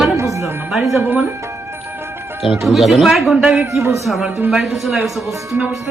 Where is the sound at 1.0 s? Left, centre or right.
Right.